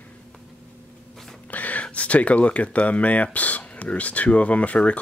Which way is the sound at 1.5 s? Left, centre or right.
Left.